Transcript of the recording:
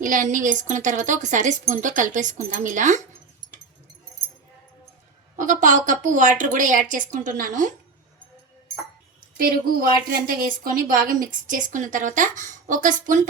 ఇలా అన్నీ వేసుకున్న తర్వాత ఒకసారి స్పూన్తో కలిపేసుకుందాం. ఇలా ఒక పావు కప్పు వాటర్ కూడా యాడ్ చేసుకుంటున్నాను. పెరుగు వాటర్ అంతా వేసుకొని బాగా మిక్స్ చేసుకున్న తర్వాత ఒక స్పూన్.